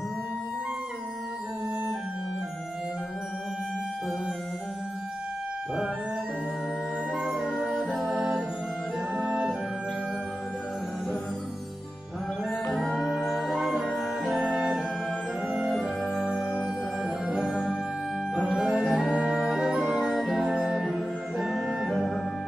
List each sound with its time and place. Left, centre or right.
7.2 s music: centre
12.8 s music: centre
16.0 s organ: centre
16.3 s music: centre
20.1 s music: centre